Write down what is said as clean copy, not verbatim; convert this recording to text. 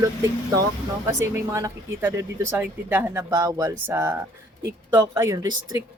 TikTok, no? Kasi may mga nakikita daw dito sa aking tindahan na bawal sa TikTok. Ayun, restrict.